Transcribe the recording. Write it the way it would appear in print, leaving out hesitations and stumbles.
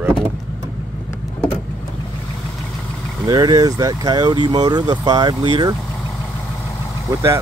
Rebel. And there it is, that Kioti motor, the 5-liter with that